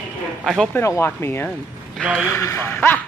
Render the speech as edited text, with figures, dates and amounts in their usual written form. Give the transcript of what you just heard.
I hope they don't lock me in. No, you'll be fine.